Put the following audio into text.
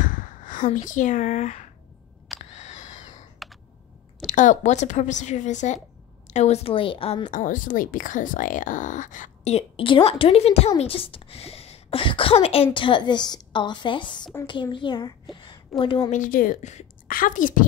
I'm here. What's the purpose of your visit? I was late. I was late because you know what? Don't even tell me. Just come into this office. Okay, I'm here. What do you want me to do? I have these papers.